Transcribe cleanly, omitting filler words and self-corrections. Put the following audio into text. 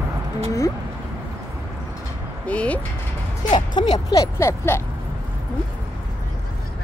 Mm? Eh? Yeah, come here, play, play, play.